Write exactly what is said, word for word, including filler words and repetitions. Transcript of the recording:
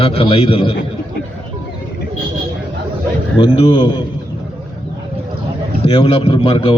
ನಾಲ್ಕಲ್ಲ, ಐದಲ್ಲ. ಒಂದು ದೇವಲಾಪುರ ಮಾರ್ಗ.